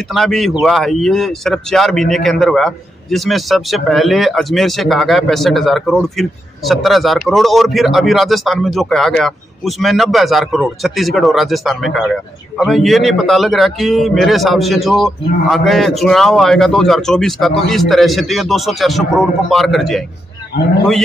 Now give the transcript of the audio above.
जितना भी हुआ है ये सिर्फ 4 महीने के अंदर हुआ, जिसमें सबसे पहले अजमेर से कहा गया 65,000 करोड़, फिर 70,000 करोड़ और फिर अभी राजस्थान में जो कहा गया उसमें 90,000 करोड़ छत्तीसगढ़ और राजस्थान में कहा गया। अब ये नहीं पता लग रहा कि मेरे हिसाब से जो आगे चुनाव आएगा 2024 का, तो इस तरह से तो ये 200-400 करोड़ को पार कर जाएंगे। तो ये।